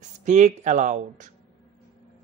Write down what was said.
Speak aloud.